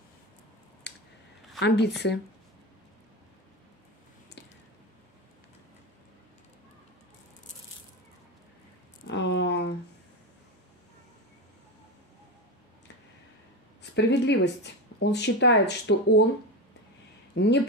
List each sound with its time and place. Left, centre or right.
1.6 s speech: left
9.0 s a sound: left
13.9 s speech: left
17.3 s speech: left